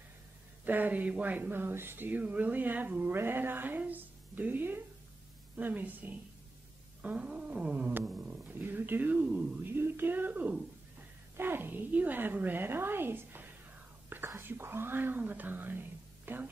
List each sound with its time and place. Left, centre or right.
0.7 s speech: right
7.0 s cat: centre
8.2 s speech: right
14.0 s whispering: right
14.4 s a woman's voice: right